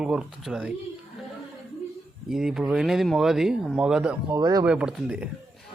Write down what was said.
కొరుకుతుంది చూడు అది. ఇది ఇప్పుడు పోయినది మొగది, మొగదే భయపడుతుంది.